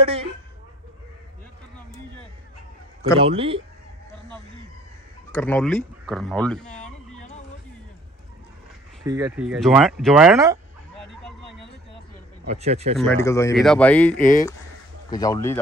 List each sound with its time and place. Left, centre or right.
0.0 s speech: centre
3.2 s speech: centre
5.3 s speech: centre
9.0 s speech: centre
12.4 s speech: centre
12.9 s speech: centre